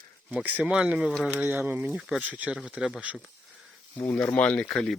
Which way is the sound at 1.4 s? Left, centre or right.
Right.